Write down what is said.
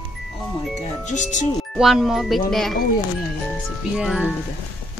Oh my God, just two. One more big there. Oh yeah. That's a big one over there.